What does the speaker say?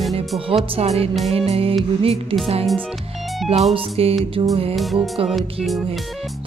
मैंने बहुत सारे नए नए unique designs blouse के जो है वो कवर किए हुए हैं।